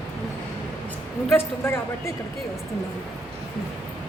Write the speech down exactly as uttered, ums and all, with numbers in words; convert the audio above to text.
Interest ఉంది కాబట్టి ఇక్కడికి వస్తున్నాను.